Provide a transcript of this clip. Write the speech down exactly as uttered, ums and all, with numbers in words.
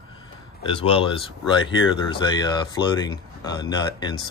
As well as right here, there's a uh, floating uh, nut inside.